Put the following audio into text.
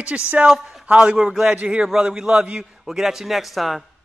Yourself. Hollywood, we're glad you're here, brother. We love you. We'll get at you next time.